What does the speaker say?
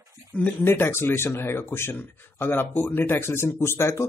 Net acceleration रहेगा question में। अगर आपको नेट एक्सेलरेशन पूछता है तो।